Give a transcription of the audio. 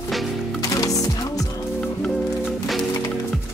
It smells awful.